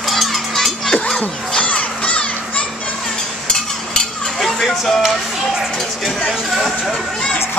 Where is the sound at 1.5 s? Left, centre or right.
Left.